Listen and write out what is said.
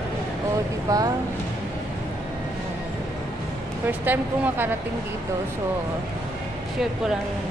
O, di ba? First time ko makarating dito, so share ko lang.